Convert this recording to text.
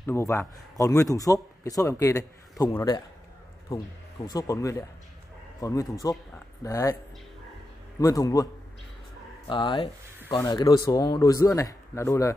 Đôi màu vàng còn nguyên thùng xốp, cái xốp em kê đây, thùng của nó đây ạ. Thùng xốp còn nguyên đấy ạ. Còn nguyên thùng xốp. Đấy. Nguyên thùng luôn. Đấy. Còn ở cái đôi số đôi giữa này là đôi là.